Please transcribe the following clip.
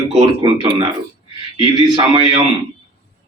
కోరుకుంటున్నారు. ఇది సమయం.